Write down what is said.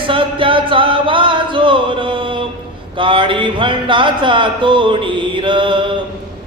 सत्याचा वाजोर, काडी भंडाचा तो नीर.